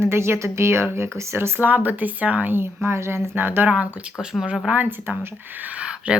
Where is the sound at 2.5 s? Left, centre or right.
Right.